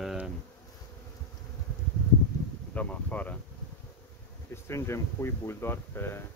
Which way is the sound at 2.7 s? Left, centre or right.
Centre.